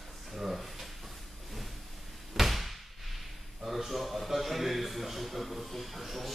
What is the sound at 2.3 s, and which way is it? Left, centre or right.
Slam, centre.